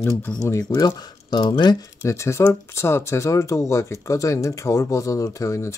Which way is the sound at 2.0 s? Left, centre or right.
Left.